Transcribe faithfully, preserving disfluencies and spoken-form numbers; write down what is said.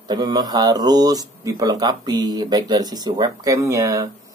Tapi memang harus diperlengkapi baik dari sisi webcamnya.